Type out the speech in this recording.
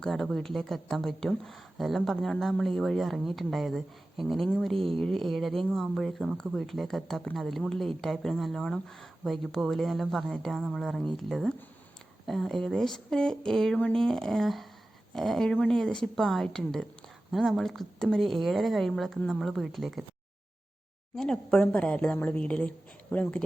അവിടെ വീട്ടിലേക്ക് എത്താൻ പറ്റും. അതെല്ലാം പറഞ്ഞുകൊണ്ടാണ് നമ്മൾ ഈ വഴി ഇറങ്ങിയിട്ടുണ്ടായത്. എങ്ങനെയെങ്കിലും ഒരു 7, 7:30 ആകുമ്പോഴേക്ക് നമുക്ക് വീട്ടിലേക്ക് എത്താം. പിന്നെ അതിലും കൂടി ലേറ്റായി പിന്നെ നല്ലോണം വൈകി പോകില്ലേ എന്നെല്ലാം പറഞ്ഞിട്ടാണ് നമ്മൾ ഇറങ്ങിയിട്ടുള്ളത്. ഏകദേശം ഒരു 7 മണി, 7 മണി ഏകദേശം ഇപ്പോൾ ആയിട്ടുണ്ട്. അങ്ങനെ നമ്മൾ കൃത്യം ഒരു 7:30 കഴിയുമ്പോഴൊക്കെ നമ്മൾ വീട്ടിലേക്ക് എത്തും. ഞാൻ എപ്പോഴും പറയാറില്ല, നമ്മൾ വീട്ടിൽ ഇവിടെ നമുക്ക്.